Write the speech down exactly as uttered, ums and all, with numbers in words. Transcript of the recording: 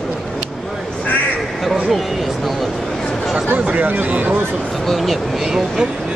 Такой у меня есть на лодке. Такой вряд ли есть. Такой нет, у меня есть.